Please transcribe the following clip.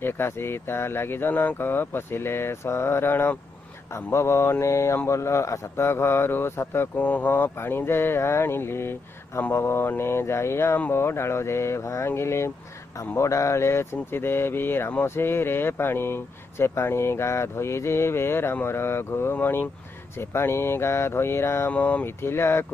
ଏକା ସୀତା ଲାଗି ଜନକ ପଶିଲେ ଶରଣ। ଆମ୍ବ ବନେ ଆମ୍ବ ସାତ ଘରୁ ସାତ କୁହ ପାଣି ଯେ ଆଣିଲି, ଆମ୍ବ ବନେ ଯାଇ ଆମ୍ବ ଡାଳ ଯେ ଭାଙ୍ଗିଲି। ଆମ୍ବ ଡାଳେ ଛିଞ୍ଚି ଦେବି ରାମ ଶିରେ ପାଣି, ସେ ପାଣି ଗାଧୋଇ ଯିବେ ରାମ ରଘୁମଣି। ସେ ପାଣି ଗାଧୋଇ ରାମ ମିଥିଳାକୁ।